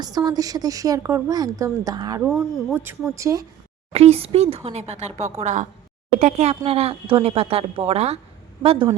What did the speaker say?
আজ তোমাদের সাথে শেয়ার করব একদম দারুণ মুচমুচে ক্রিস্পি ধনেপাতার পকোড়া। এটাকে আপনারা ধনেপাতার বড়া বা ধনে